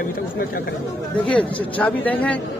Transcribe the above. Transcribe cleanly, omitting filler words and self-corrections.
अभी तक, उसमें क्या करेंगे? देखिए, शिक्षा भी देंगे।